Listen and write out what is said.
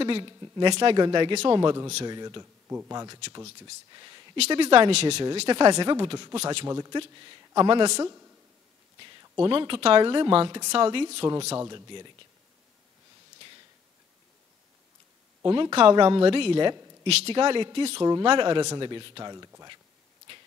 Bir nesnel göndergesi olmadığını söylüyordu bu mantıkçı pozitivist. İşte biz de aynı şeyi söylüyoruz. İşte felsefe budur. Bu saçmalıktır. Ama nasıl? Onun tutarlılığı mantıksal değil, sorunsaldır diyerek. Onun kavramları ile iştigal ettiği sorunlar arasında bir tutarlılık var.